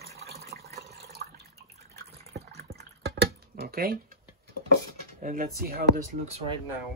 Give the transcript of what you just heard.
Okay, and let's see how this looks right now.